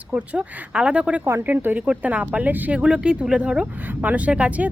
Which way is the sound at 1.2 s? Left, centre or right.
Right.